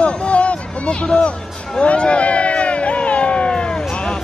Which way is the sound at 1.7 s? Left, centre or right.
Left.